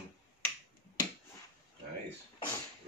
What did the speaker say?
Nice.